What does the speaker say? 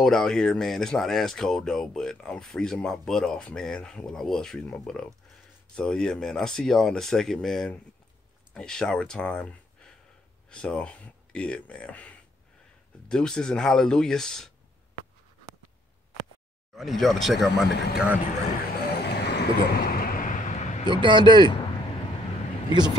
Cold out here, man. It's not as cold though, but I'm freezing my butt off, man. Well, I was freezing my butt off. So yeah, man. I see y'all in a second, man. It's shower time. So yeah, man. Deuces and hallelujahs. I need y'all to check out my nigga Gandhi right here, dog. Look at him. Yo, Gandhi. Let me get some.